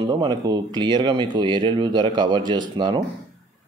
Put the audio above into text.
మనకు క్లియర్గా మీకు ఏరియల్ వ్యూ ద్వారా కవర్ చేస్తున్నాను.